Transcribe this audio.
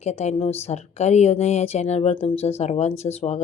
ताईंनो, सरकारी योजना या चॅनलवर तुमचं सर्वांचं स्वागत.